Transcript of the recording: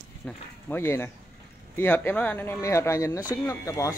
Nè, mới về nè. Y hệt em nói anh em y hệt rồi, nhìn nó xứng lắm, cặp bò.